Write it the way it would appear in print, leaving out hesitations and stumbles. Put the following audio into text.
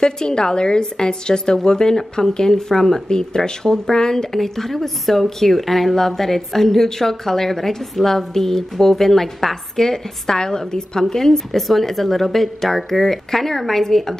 $15, and it's just a woven pumpkin from the Threshold brand, and I thought it was so cute, and I love that it's a neutral color, but I just love the woven like basket style of these pumpkins. This one is a little bit darker. Kind of reminds me of